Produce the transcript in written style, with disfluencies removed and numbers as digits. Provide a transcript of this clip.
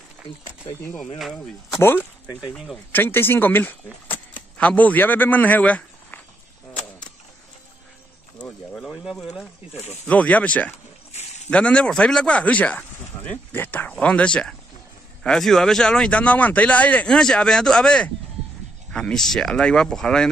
35 mil. Mboy? 35. 35 mil. Ha mboy díape pemyenyhẽ upéva? Dos díape che. Nde nandeforzái la kuarahy che. Nde tardó nde che. Ha ciudad-pe che lo mitã no aguantái la aire'ỹ che ápe atu ápe. Ha mi che la iguapoha la.